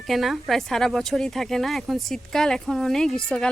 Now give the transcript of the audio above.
থাকে না, প্রায় সারা বছরই থাকে না। এখন শীতকাল, এখন অনেক গ্রীষ্মকাল।